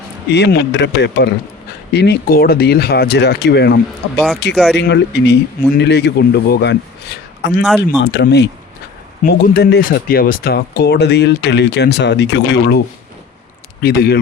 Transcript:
ഈ മുദ്ര പേപ്പർ ഇനി കോടതിയിൽ ഹാജരാക്കി വേണം ബാക്കി കാര്യങ്ങൾ ഇനി മുന്നിലേക്ക് കൊണ്ടുപോകാൻ. എന്നാൽ മാത്രമേ മുകുന്ദന്റെ സത്യാവസ്ഥ കോടതിയിൽ തെളിയിക്കാൻ സാധിക്കുകയുള്ളൂ. ഇത്.